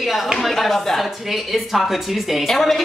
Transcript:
Yeah, oh my gosh. I love that. So today is Taco Tuesday. And we're making